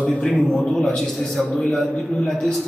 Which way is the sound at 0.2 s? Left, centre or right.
Centre.